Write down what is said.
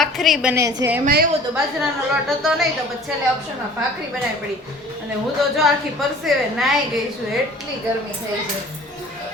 ભાખરી બને છે. એમાં એવું તો બાજરાનો લોટ હતો નહીં, તો પછી છેલ્લે ઓપ્શનમાં ભાખરી બનાવવી પડી. અને હું તો જો આખી પરસેવે નાઈ ગઈ છું, એટલી ગરમી થઈ છે.